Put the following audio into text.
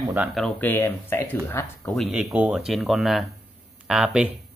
Một đoạn karaoke em sẽ thử hát cấu hình echo ở trên con AP.